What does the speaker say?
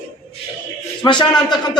ಸ್ಮಶಾನ ಅಂತಕ್ಕಂಥ.